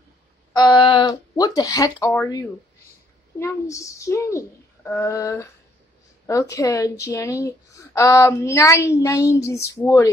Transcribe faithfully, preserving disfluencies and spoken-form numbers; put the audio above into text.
Uh, what the heck are you? No, this is Jenny. Uh, okay, Jenny. Um, my name is Woody.